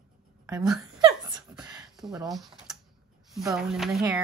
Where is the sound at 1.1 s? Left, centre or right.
Centre.